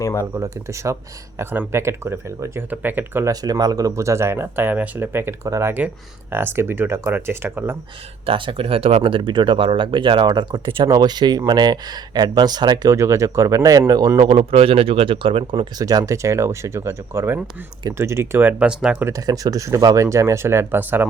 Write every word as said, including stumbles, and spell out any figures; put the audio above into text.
এই মালগুলো কিন্তু সব এখন আমি প্যাকেট করে ফেলবো। যেহেতু প্যাকেট করলে আসলে মালগুলো বোঝা যায় না, তাই আমি আসলে প্যাকেট করার আগে আজকে ভিডিওটা করার চেষ্টা করলাম। তা আশা করি হয়তো আপনাদের ভিডিওটা ভালো লাগবে। যারা অর্ডার করতে চান অবশ্যই মানে অ্যাডভান্স ছাড়া কেউ যোগাযোগ করবেন না, অন্য কোনো প্রয়োজনে যোগাযোগ করবেন, কোনো কিছু জানতে চাইলে অবশ্যই যোগাযোগ করবেন। কিন্তু যদি কেউ অ্যাডভান্স না করে থাকেন, শুধু শুধু ভাবেন যে আমি আসলে অ্যাডভান্স ছাড়া।